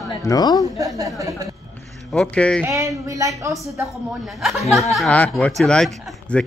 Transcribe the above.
No? Okay. And we like also the Komona. What you like? The